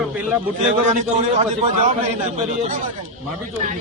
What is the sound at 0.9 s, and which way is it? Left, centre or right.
Speech, right.